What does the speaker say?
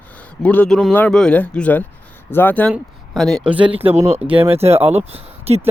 Burada durumlar böyle güzel. Zaten hani özellikle bunu GMT alıp kitle.